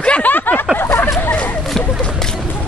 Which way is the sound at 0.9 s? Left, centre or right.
Left.